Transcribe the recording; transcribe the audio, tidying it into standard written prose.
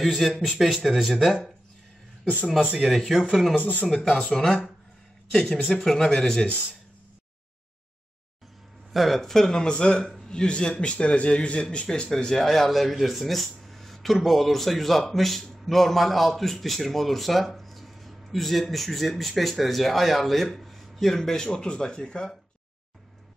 175 derecede ısınması gerekiyor. Fırınımız ısındıktan sonra kekimizi fırına vereceğiz. Evet, fırınımızı 170 dereceye, 175 dereceye ayarlayabilirsiniz. Turbo olursa 160, normal alt üst pişirme olursa 170-175 dereceye ayarlayıp 25-30 dakika.